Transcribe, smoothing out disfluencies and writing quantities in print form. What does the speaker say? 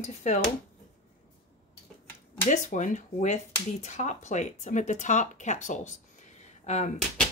To fill this one with the top plates, I mean the top capsules.